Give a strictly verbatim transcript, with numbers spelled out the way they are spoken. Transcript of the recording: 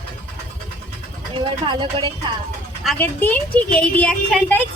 এবার ভালো করে খা। আগের দিন ঠিক এই রিয়াকশনটাই।